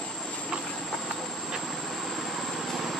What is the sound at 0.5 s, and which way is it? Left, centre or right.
Train, right.